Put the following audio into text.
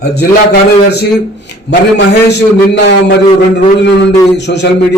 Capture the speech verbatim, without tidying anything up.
జిల్లా కార్యదర్శి మర్రి మహేష్ నిన్న మరియు రెండు రోజుల నుండి సోషల్ మీడియా.